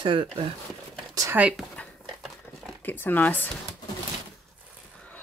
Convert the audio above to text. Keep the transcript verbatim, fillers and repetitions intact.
So that the tape gets a nice